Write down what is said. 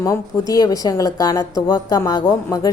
புதிய விஷயங்களுக்கான துவக்கமாகவும் மகிழ்ச்சி.